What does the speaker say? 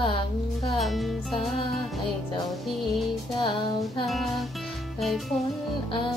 งรักษาให้เจ้าที่เจ้าทางได้พ้นอั